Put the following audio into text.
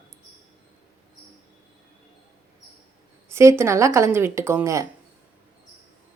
சேர்த்து நல்லா கலந்து விட்டுக்கோங்க.